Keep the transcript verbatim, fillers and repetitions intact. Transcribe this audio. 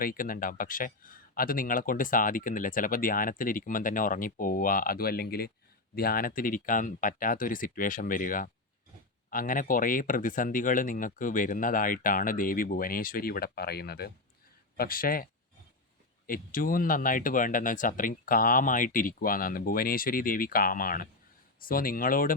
ആഗ്രഹിക്കുന്നുണ്ടാവും, പക്ഷേ അത് നിങ്ങളെക്കൊണ്ട് സാധിക്കുന്നില്ല. ചിലപ്പോൾ ധ്യാനത്തിലിരിക്കുമ്പം തന്നെ ഉറങ്ങിപ്പോവുക, അതും അല്ലെങ്കിൽ ധ്യാനത്തിലിരിക്കാൻ പറ്റാത്തൊരു സിറ്റുവേഷൻ വരിക. അങ്ങനെ കുറേ പ്രതിസന്ധികൾ നിങ്ങൾക്ക് വരുന്നതായിട്ടാണ് ദേവി ഭുവനേശ്വരി ഇവിടെ പറയുന്നത്. പക്ഷേ ഏറ്റവും നന്നായിട്ട് വേണ്ടതെന്ന് വെച്ചാൽ അത്രയും കാമായിട്ടിരിക്കുക എന്നാണ്. ഭുവനേശ്വരി ദേവി കാമാണ്. സോ നിങ്ങളോട്.